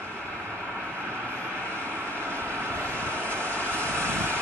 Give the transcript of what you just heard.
(no speech)